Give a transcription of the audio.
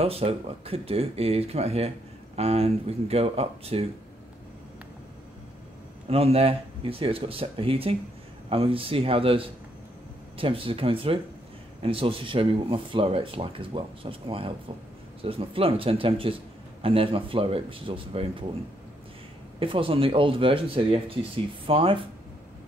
Also, what I could do is come out here and we can go up to, and on there you can see it's got set for heating, and we can see how those temperatures are coming through, and it's also showing me what my flow rate's like as well, so that's quite helpful. So there's my flow and return temperatures, and there's my flow rate, which is also very important. If I was on the old version, say the FTC5,